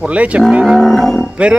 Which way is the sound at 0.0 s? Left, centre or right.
Centre.